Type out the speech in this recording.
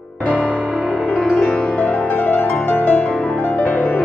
(no speech)